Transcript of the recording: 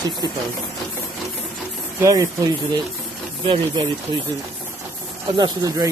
£60. Very pleased with it. Very, very pleased with it. And that's with the drain.